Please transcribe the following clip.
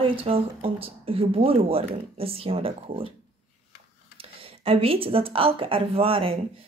Wil geboren worden, is hetgeen wat ik hoor. En weet dat elke ervaring